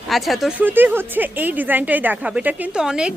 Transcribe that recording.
আচ্ছা, তো শুরুতেই হচ্ছে এই ডিজাইনটাই দেখাবো। এটা কিন্তু অনেক